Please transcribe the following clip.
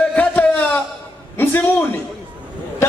Kata ya Mzimuni.